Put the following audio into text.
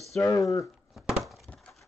Sir.